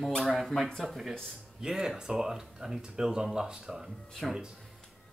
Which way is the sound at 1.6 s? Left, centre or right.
Centre.